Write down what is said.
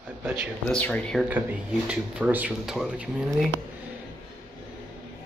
I bet you this right here could be YouTube first for the toilet community.